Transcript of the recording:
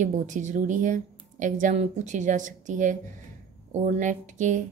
ये बहुत ही ज़रूरी है, एग्जाम में पूछी जा सकती है। और नेट के।